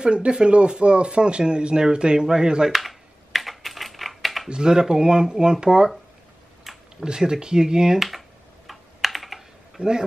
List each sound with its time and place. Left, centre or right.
0.0 s speech: right
2.7 s typing: centre
4.5 s speech: centre
6.7 s a sound: centre
7.0 s speech: centre
8.6 s computer keyboard: centre
9.8 s speech: centre